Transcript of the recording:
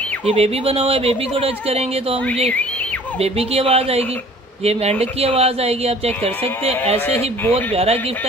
ये बेबी बना हुआ है, बेबी को टच करेंगे तो हम ये बेबी की आवाज़ आएगी, ये मेंढक की आवाज़ आएगी, आप चेक कर सकते हैं। ऐसे ही बहुत प्यारा गिफ्ट।